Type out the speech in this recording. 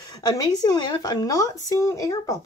Amazingly enough, I'm not seeing air bubbles.